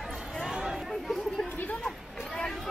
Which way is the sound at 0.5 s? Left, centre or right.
Centre.